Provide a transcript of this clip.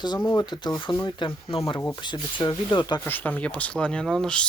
Замовити, телефонуйте, номер в описі до цього відео, також там є посилання на наш